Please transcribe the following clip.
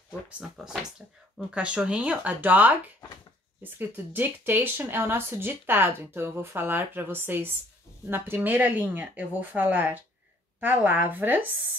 Ops, não posso mostrar. Um cachorrinho, a dog. Escrito dictation é o nosso ditado. Então, eu vou falar para vocês, na primeira linha, eu vou falar palavras.